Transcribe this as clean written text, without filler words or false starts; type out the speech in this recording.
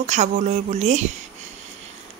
খাবলৈ বুলি।